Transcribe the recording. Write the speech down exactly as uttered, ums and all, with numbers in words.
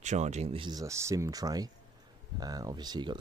Charging. This is a SIM tray. Uh, obviously you've got the